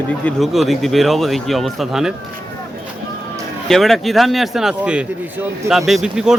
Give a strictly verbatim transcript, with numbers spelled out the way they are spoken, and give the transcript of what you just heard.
এদিক দিয়ে ঢুকে ওদিক দিয়ে বের হবো, দেখি কি অবস্থা ধানের। কেবেটা কি ধান নিয়ে আসছেন আজকে? তা বে- বিক্রি।